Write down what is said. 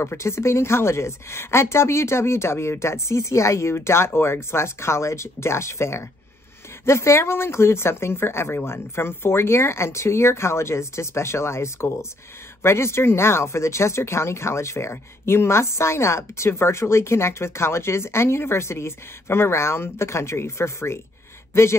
Participating colleges at www.cciu.org/college-fair. The fair will include something for everyone, from 4-year and 2-year colleges to specialized schools. Register now for the Chester County College Fair. You must sign up to virtually connect with colleges and universities from around the country for free. Visit